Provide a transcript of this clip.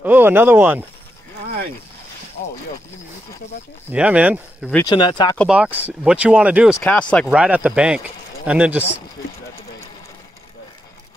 Oh, another one. Nice. Oh, yo, can you reach this by chance? Yeah, man. Reach in that tackle box. What you want to do is cast like right at the bank and then just...